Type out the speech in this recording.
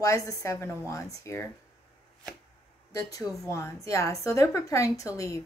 Why is the Seven of Wands here? The Two of Wands. Yeah, so they're preparing to leave.